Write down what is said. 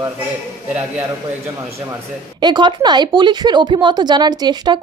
পরে এর আগে আরো কয়েকজন মানুষে মারছে। এ ঘটনায় পুলিশের অভিমত জানার চেষ্টা।